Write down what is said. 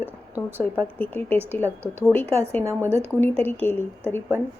तो स्वयंपाक देखील टेस्टी लागतो. थोडी का असेना मदत कुणीतरी केली तरी पण.